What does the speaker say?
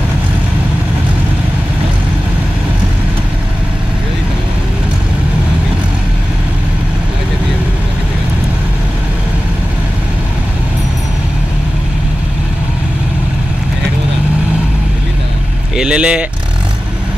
వెళ్ళలే.